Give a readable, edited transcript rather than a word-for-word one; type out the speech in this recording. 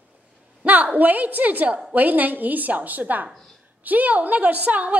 那为智者，唯能以小事大。只有那个尚未。